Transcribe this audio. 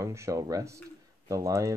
Shall rest, the lion.